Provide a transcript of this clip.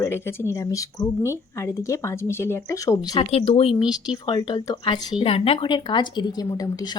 রেখেছি নিরামিষ ঘুগনি, আর এদিকে পাঁচ মিশালি একটা সবজি, সাথে দই, মিষ্টি, ফল টল তো আছেই। রান্নাঘরের কাজ এদিকে মোটামুটি।